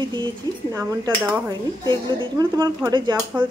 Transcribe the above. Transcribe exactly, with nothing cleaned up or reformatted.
দিয়েছি, আমনটা দেওয়া হয়নি, তো এগুলো দিয়েছি। মানে তোমার ঘরে যা ফল।